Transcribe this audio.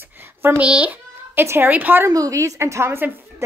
For me, it's Harry Potter movies and Thomas and